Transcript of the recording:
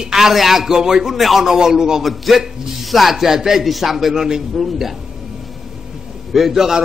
Arek agama iku nek ana wong lunga masjid, sajadah disampirno ning pundak. Beda karo.